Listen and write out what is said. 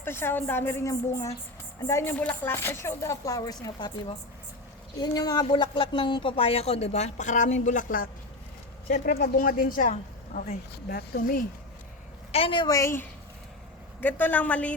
Ito siya, ang dami rin niyang bunga. Ang dami niyang bulaklak. I show the flowers nga, papi mo. Yan yung mga bulaklak ng papaya ko, di ba? Pakaraming bulaklak. Siyempre, pabunga din siya. Okay, back to me. Anyway, ganito lang maliit.